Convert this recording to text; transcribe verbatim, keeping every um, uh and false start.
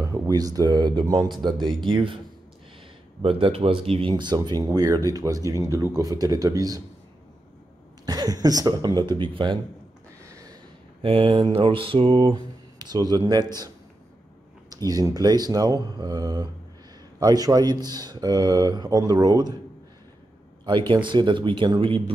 With the, the mount that they give, but that was giving something weird. It was giving the look of a Teletubbies. So I'm not a big fan. And also, so the net is in place now. Uh, I try it uh, on the road. I can say that we can really